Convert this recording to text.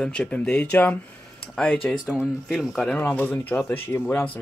Începem de aici. Aici este un film care nu l-am văzut niciodată și vreau să.